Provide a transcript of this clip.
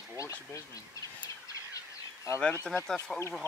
Behoorlijk zijn best doen. Nou, we hebben het er net even over gehad.